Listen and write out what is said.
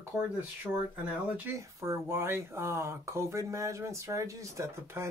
Record this short analogy for why COVID management strategies that depend